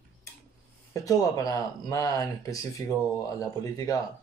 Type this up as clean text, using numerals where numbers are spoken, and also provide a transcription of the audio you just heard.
Esto va para más en específico a la política.